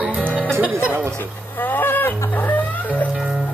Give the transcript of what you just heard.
Tune is relative.